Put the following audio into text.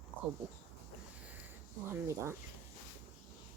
거부 합니다.